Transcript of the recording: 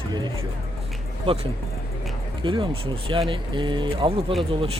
Gerekiyor. Bakın, görüyor musunuz? Yani Avrupa'da dolaşıyor.